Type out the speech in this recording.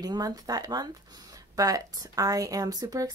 Month that month. But I am super